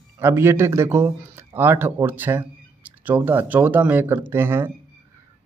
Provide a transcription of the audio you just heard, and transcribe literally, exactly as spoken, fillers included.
अब ये ट्रिक देखो, आठ और छः चौदह, चौदह में करते हैं।